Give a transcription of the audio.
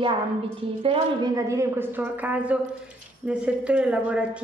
Ambiti, però mi viene da dire in questo caso nel settore lavorativo.